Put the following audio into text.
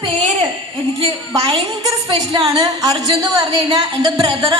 പേര് എനിക്ക് ഭയങ്കര സ്പെഷ്യലാണ്. അർജുൻ എന്ന് പറഞ്ഞു കഴിഞ്ഞാൽ എന്റെ ബ്രദർ.